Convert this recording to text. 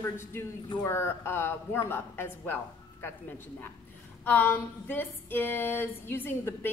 To do your warm-up as well. Forgot to mention that. This is using the